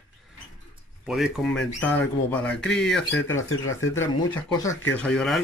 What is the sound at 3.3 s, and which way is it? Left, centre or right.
Speech, left.